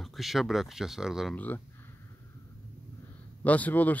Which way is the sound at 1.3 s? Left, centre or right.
Left.